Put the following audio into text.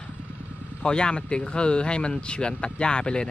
พอหญ้ามันติดก็คือให้มันเฉือนตัดหญ้าไปเลย